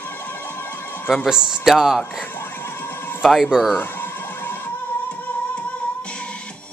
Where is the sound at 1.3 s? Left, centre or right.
Centre.